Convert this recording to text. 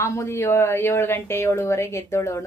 ಮಾಮೂಲಿ 7 ಗಂಟೆ 7:30ಗೆ ಎದ್ದೊಳೋನು.